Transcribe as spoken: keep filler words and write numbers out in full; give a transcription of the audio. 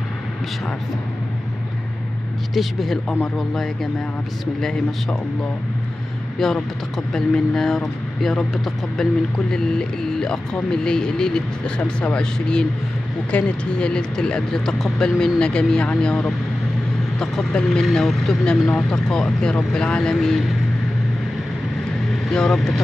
مش عارفة، دي تشبه القمر والله يا جماعة، بسم الله ما شاء الله. يا رب تقبل منا يا رب، يا رب تقبل من كل اللي أقام ليلة خمسة وعشرين وكانت هي ليلة القدر. تقبل منا جميعا يا رب، تقبل منا واكتبنا من عتقائك يا رب العالمين يا رب.